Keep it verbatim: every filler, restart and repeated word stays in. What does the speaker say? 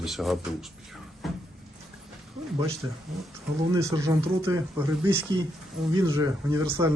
Досягати успіхів. Бачите, от головний сержант роти Погребиський, він же універсальний.